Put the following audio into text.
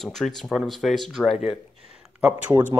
Some treats in front of his face, drag it up towards my